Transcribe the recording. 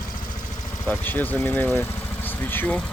Так, ще замінили свічу.